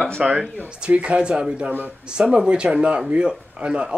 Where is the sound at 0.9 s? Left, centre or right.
Right.